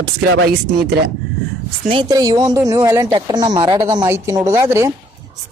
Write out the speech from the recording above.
Subscribe ಆಗಿ ಸ್ನೇಹಿತರೆ. ಸ್ನೇಹಿತರೆ, ಈ ಒಂದು ನ್ಯೂ ಹಾಲೆಂಡ್ ಟ್ರ್ಯಾಕ್ಟರ್ನ ಮಾರಾಟದ ಮಾಹಿತಿ ನೋಡೋದಾದ್ರೆ.